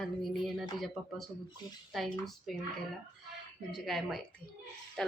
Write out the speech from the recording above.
अन्वीने आहे ना तिच्या पप्पासोबत खूप टाईम स्पेंड केला, म्हणजे काय माहिती त्याला.